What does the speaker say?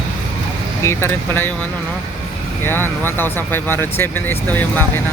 Kita rin pala yung ano, no? Yan, 1,500 7S daw yung makina.